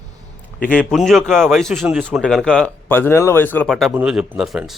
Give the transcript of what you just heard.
ఇక ఈ పుంజు యొక్క వయసు విషయం తీసుకుంటే కనుక 10 నెలల వయసు గల పట్టాపుంజుగా చెప్తున్నారు ఫ్రెండ్స్.